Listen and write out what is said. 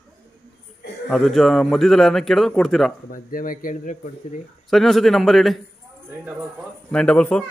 ಅದು ಮಧ್ಯದಲ್ಲಿ ಯಾರನ್ನ ಕೇಳಿದ್ರೆ ಕೊಡ್ತೀರಾ? ಮಧ್ಯಮ ಕೇಳಿದ್ರೆ ಕೊಡ್ತೀರಿ. ಸರ್, ಇನ್ನೊಂದ್ಸತಿ ನಂಬರ್ ಹೇಳಿ. 944.